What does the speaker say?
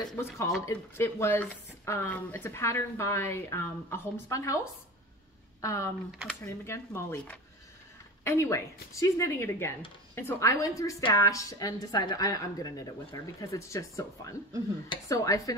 It was called. It's a pattern by a homespun house. What's her name again? Molly. Anyway, she's knitting it again. And so I went through stash and decided I'm gonna knit it with her because it's just so fun. Mm-hmm. So I finished.